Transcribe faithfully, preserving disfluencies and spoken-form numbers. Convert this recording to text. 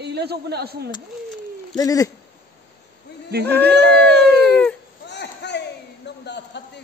Ile so puna asung le. Le le le. Le le.